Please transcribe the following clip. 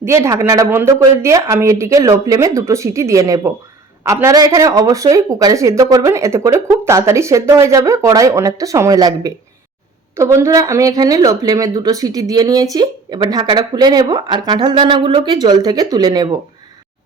দিয়ে ঢাকনাটা বন্ধ করে দিয়ে আমি এটিকে লো ফ্লেমে দুটো সিটি দিয়ে নেব। আপনারা এখানে অবশ্যই কুকারে সেদ্ধ করবেন, এতে করে খুব তাড়াতাড়ি সেদ্ধ হয়ে যাবে, কড়াই অনেকটা সময় লাগবে। তো বন্ধুরা, আমি এখানে লো ফ্লেমে দুটো সিটি দিয়ে নিয়েছি। এবার ঢাকাটা খুলে নেব আর কাঁঠাল দানাগুলোকে জল থেকে তুলে নেব।